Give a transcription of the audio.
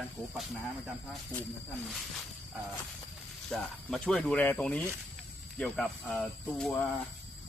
ารย์โกปักน้ำอาจารย์ภาคภูมินะท่าน จะมาช่วยดูแลตรงนี้ เกี่ยวกับตัว